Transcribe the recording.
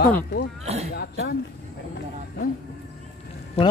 Tuh, acan.